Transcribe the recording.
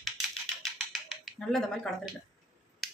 நல்லா இந்த மாதிரி கலந்துருங்க.